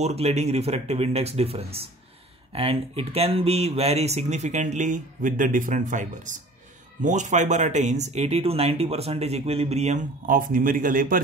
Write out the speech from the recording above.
Cladding refractive index difference, and it can be vary significantly with the different fibers. Most fiber attains 80 to 90% equilibrium of numerical aperture.